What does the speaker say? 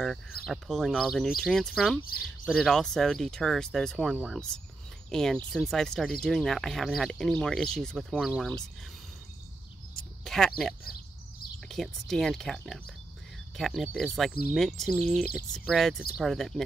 Are pulling all the nutrients from, but it also deters those hornworms. And since I've started doing that, I haven't had any more issues with hornworms. Catnip. I can't stand catnip. Catnip is like mint to me. It spreads. It's part of that mint.